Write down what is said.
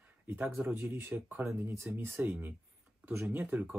I tak zrodzili się kolędnicy misyjni, którzy nie tylko